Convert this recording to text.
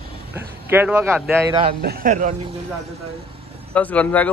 क्याटवाक हान्दै आइरहन्दा running जाँदै 10 घन्टाको।